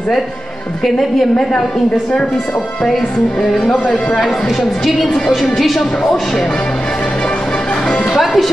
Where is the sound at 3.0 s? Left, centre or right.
Left.